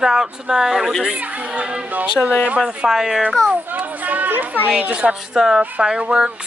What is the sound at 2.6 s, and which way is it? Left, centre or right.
Speech, centre.